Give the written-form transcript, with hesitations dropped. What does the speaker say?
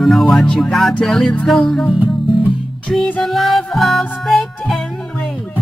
Don't know what you got till it's gone. Trees and life all spread and wave.